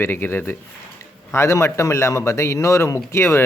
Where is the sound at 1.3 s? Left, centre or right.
Left.